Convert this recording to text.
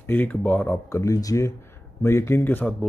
एक बार आप कर लीजिए। मैं यकीन के साथ बोल।